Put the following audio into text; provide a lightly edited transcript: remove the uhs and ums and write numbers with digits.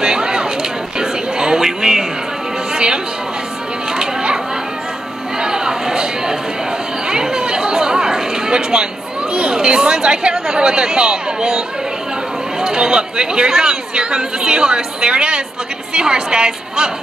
Oh, oui, oui. See him? I don't know what those are. Which ones? These. These ones? I can't remember what they're called, but we'll look. Here he comes. Here comes the seahorse. There it is. Look at the seahorse, guys. Look.